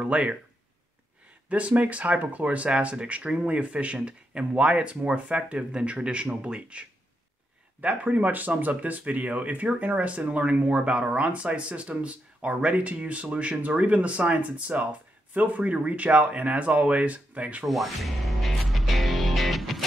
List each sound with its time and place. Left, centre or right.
0.0 s speech: right
1.5 s speech: right
17.6 s music: centre